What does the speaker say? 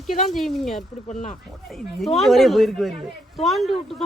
தான் செய்வீங்க இப்படி பண்ணா. எங்க வரைய போயிருக்கு வரைய. தோண்டி விட்டு.